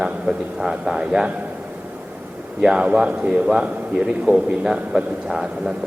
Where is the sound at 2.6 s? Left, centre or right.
Centre.